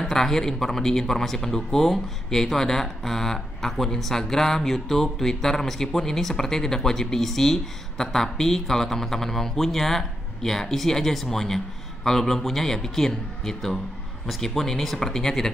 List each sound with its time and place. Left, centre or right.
0.0 s speech: centre